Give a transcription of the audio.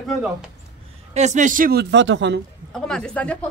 اسمش چی بود فاطمه خانم؟ آقا مهندس.